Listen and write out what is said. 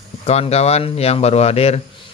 Kawan-kawan yang baru hadir.